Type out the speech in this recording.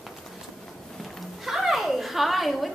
Hi! Hi, what's